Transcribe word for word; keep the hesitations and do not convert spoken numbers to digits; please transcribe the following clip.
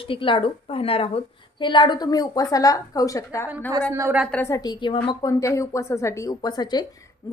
पौष्टिक लाडू पाहणार आहोत. हे लाडू तुम्ही उपवासाला खाऊ शकता, नवरा नवरात्रासाठी किंवा मग कोणत्याही उपवासासाठी उपवासाचे.